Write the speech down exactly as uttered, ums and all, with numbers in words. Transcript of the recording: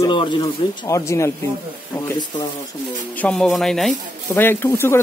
Original print, original print, okay, discolour হওয়ার সম্ভাবনা সম্ভাবনাই নাই। তো ভাই একটু উঁচু করে।